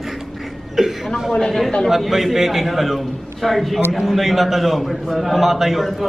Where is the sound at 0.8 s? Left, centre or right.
Centre.